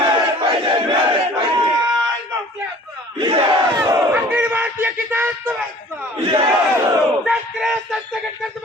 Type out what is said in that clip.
अखिल भारतीय किसान सभेचा. शेतकरी संघटनेचा.